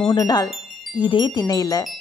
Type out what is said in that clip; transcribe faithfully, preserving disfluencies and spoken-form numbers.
மூணு நாள் இதே திண்ணையில்.